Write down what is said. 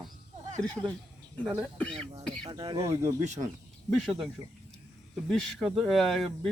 30 শতাংশ, তাহলে ওই যে 20 শতাংশ। 20 শতাংশ। তো 20।